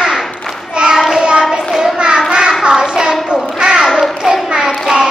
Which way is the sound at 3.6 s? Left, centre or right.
Right.